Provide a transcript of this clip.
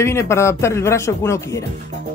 Viene para adaptar el brazo que uno quiera.